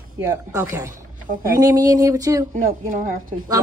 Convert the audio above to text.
Yep. Okay. Okay. You need me in here with you? No, you don't have to.